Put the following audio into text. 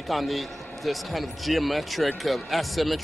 On this kind of geometric asymmetry.